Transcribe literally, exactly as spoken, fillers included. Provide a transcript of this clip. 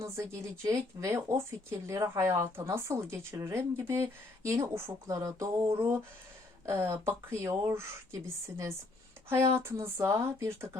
Gelecek ve o fikirleri hayata nasıl geçiririm gibi yeni ufuklara doğru e, bakıyor gibisiniz. Hayatınıza bir takım